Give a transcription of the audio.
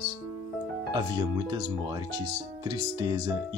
Havia muitas mortes, tristeza.